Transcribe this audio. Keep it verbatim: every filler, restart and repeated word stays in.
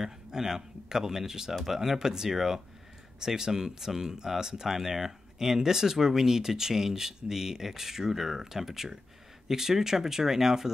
I don't know, a couple minutes or so, but I'm gonna put zero, save some, some, uh, some time there. And this is where we need to change the extruder temperature. The extruder temperature right now for the